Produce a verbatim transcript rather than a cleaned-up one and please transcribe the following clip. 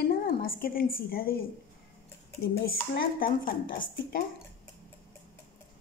Nada más que densidad de, de mezcla tan fantástica.